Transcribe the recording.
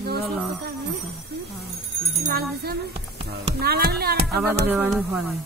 না লাগলে আবার দেওয়ানি পরে।